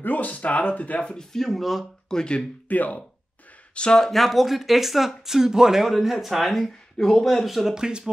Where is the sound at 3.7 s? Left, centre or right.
Left.